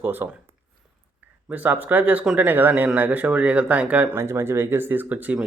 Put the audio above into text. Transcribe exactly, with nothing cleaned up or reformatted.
కోసం. మీరు సబ్స్క్రైబ్ చేసుకుంటేనే కదా నేను నెగోషియబుల్ చేయగలుగుతా, ఇంకా మంచి మంచి వెహికల్స్ తీసుకొచ్చి.